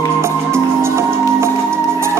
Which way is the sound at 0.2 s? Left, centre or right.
Right.